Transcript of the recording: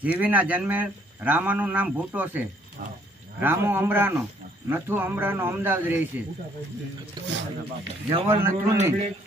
જીવીના જન્મે રામાનું નામ ભૂટો છે. રામો અમરાનો, નથુ અમરાનો અમદાવાદ રહે છે. જવલ નથુની.